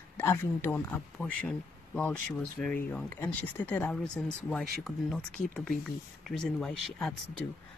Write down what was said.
having done abortion while she was very young, and she stated her reasons why she could not keep the baby, the reason why she had to do